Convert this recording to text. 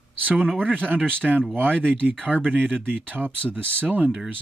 So in order to understand why they decarbonated the tops of the cylinders